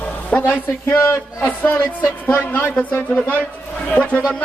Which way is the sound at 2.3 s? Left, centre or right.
Left.